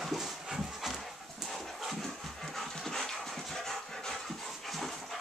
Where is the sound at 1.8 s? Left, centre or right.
Centre.